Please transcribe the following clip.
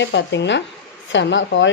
பார்த்தீங்கன்னா செம.